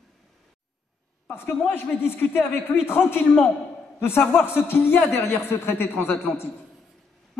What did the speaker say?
Parce que moi, je vais discuter avec lui tranquillement de savoir ce qu'il y a derrière ce traité transatlantique.